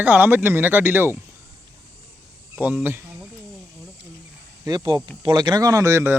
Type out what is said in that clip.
കാണാൻ പറ്റില്ല, മീനൊക്കെ അടിയിലാവും. പൊന്ന് പൊളക്കിനെ കാണാണ്ട്.